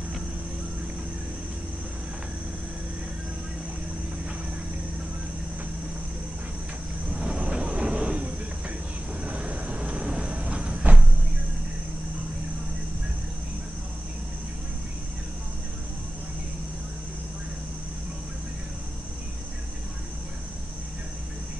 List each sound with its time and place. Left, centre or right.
7.2 s vehicle: right
9.2 s cricket: right